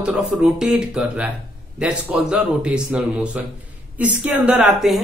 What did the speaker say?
तरफ रोटेट कर रहा है, that's called the rotational motion. इसके अंदर आते हैं।